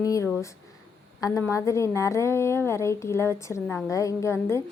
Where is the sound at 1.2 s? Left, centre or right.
Centre.